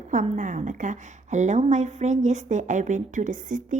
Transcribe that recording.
ความ noun นะคะ Hello, my friend. Yesterday I went to the city.